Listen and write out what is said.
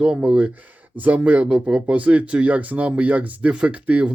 Повідомили за мирну пропозицію, як з нами, як з дефективною.